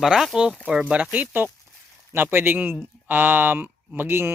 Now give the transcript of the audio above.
Barako or barakitok na pwedeng maging